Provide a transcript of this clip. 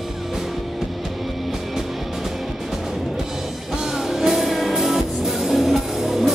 (no speech)